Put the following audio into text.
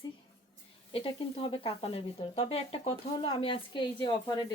এটা কিন্তু হবে কাতানের ভিতরে। তবে একটা কথা হলো, আমি আজকে এই যে অফারে।